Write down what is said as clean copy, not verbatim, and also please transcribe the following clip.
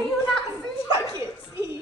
You not see? I can't see.